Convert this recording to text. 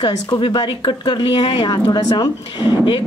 इसको भी बारीक कट कर लिए हैं। यहाँ थोड़ा सा हम एक